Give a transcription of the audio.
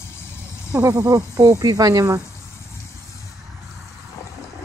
Pół piwa nie ma.